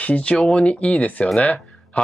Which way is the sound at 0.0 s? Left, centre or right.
Left.